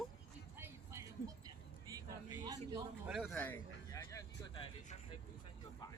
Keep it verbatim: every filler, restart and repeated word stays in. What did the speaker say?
Ano tayo? 係啊，因為呢個就係你身體本身個反。